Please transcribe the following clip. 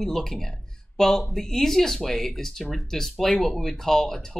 Looking at? Well, the easiest way is to display what we would call a